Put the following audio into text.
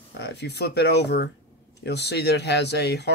If you flip it over, you'll see that it has a